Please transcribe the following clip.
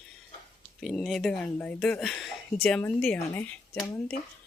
പിന്നെ ഇത് കണ്ടോ, ഇത് ജമന്തിയാണ്. ജമന്തി.